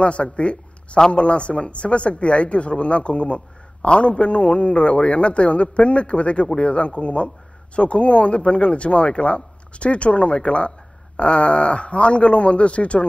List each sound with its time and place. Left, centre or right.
0.0 s speech: left